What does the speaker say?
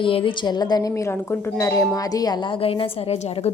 ఏది చెల్లదని మీరు అనుకుంటున్నారేమో, అది ఎలాగైనా సరే జరగదు.